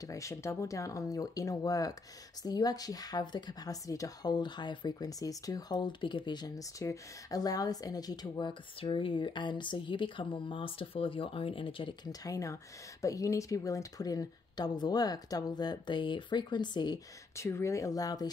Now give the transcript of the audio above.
Activation, double down on your inner work so that you actually have the capacity to hold higher frequencies, to hold bigger visions, to allow this energy to work through you. And so you become more masterful of your own energetic container. But you need to be willing to put in double the work, double the frequency to really allow these